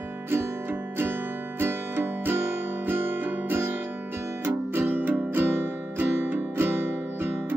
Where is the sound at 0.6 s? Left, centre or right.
Right.